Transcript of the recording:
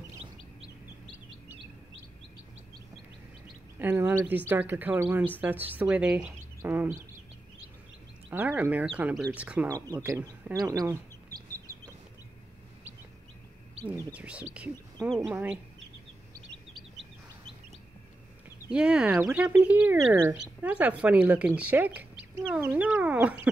And a lot of these darker color ones, that's just the way they, our Ameraucana birds come out looking. I don't know. Yeah, but they're so cute. Oh my. Yeah, what happened here? That's a funny looking chick. Oh no.